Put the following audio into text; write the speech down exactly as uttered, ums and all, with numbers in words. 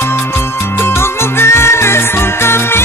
Dos mujeres, un camino.